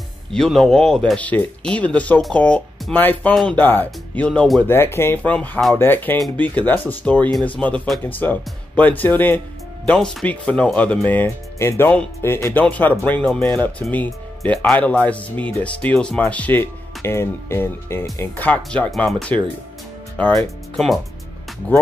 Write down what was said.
You'll know all that shit. Even the so-called my phone died. You'll know where that came from, how that came to be, because that's a story in its motherfucking self. But until then, don't speak for no other man, and don't try to bring no man up to me that idolizes me, that steals my shit and cock jock my material. All right? Come on. Grow.